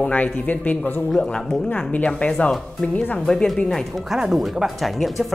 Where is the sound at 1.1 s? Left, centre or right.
Centre.